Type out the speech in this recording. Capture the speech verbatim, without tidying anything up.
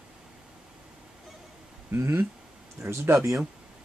Mm-hmm. There's a W.